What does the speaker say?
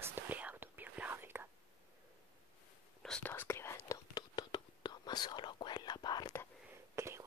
Storia autobiografica. Non sto scrivendo tutto tutto, ma solo quella parte che riguarda.